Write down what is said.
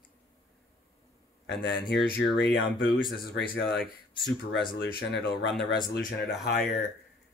And then here's your Radeon Boost. This is basically like super resolution. It'll run the resolution at a higher